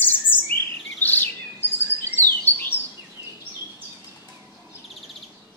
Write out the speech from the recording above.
(no speech)